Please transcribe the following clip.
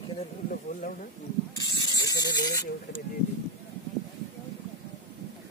এখানে বললাম না, ওইখানে লড়েছে, ওখানে দিয়ে দিই।